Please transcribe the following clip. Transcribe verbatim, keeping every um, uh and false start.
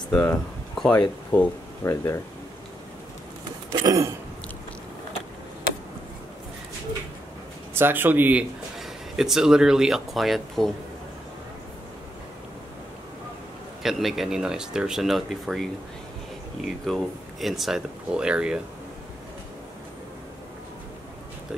The quiet pool right there. It's actually, it's literally a quiet pool. Can't make any noise. There's a note before you, you go inside the pool area.